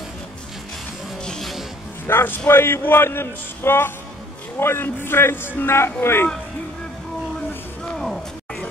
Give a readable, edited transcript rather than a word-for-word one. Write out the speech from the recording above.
That's where you want them, Scott. You want them facing that way. Keep the ball on the floor.